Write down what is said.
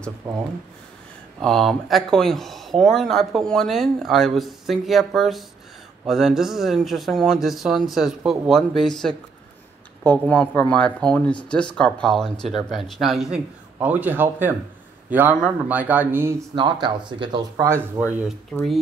The phone. Echoing Horn, I put one in. I was thinking at first, but then this is an interesting one. This one says put one basic Pokemon from my opponent's discard pile into their bench. Now you think, why would you help him? You gotta remember, my guy needs knockouts to get those prizes where you're 3